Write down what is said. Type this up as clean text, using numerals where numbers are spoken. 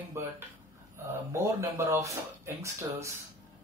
But more number of youngsters.